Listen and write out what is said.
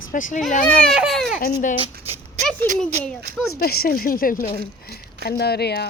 Special ഇല്ല. എന്ത് special ഇല്ലല്ലോ? എന്താ പറയുക.